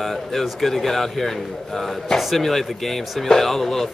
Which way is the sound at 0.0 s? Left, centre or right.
Centre.